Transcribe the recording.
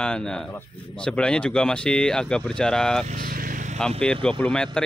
Nah, sebelahnya juga masih agak berjarak hampir 20 meter.